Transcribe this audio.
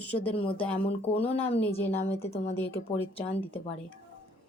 মনুষ্যদের মধ্যে এমন কোনো নাম নেই যে নামেতে তোমাদিগকে পরিত্রাণ দিতে পারে।